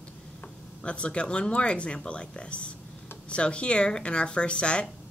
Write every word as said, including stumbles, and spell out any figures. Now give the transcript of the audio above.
Let's look at one more example like this. So here in our first set,